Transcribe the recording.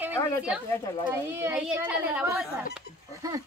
Ahí, échale la bolsa.